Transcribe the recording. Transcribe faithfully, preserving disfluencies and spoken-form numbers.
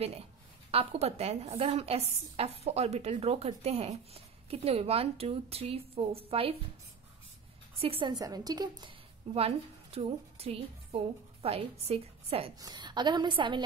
है। आपको पता है अगर हम S F orbital draw करते हैं कितने हुए, one two three four five six and seven, ठीक है, one two three four five six seven. अगर हमने सेवन।